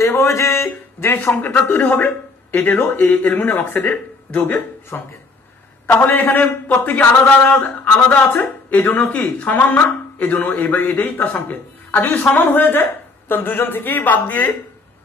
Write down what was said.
এইভাবে যে যে সংকেতটা তৈরি হবে এটা হলো এই অ্যালুমিনিয়াম অক্সাইডের যৌগের সংকেত। তাহলে এখানে প্রত্যেকে আলাদা আলাদা আলাদা আছে, এই জন্য কি সমান না, এই জন্য এটাই তার সংকেত। আর যদি সমান হয়ে যায় তাহলে দুজন থেকেই বাদ দিয়ে।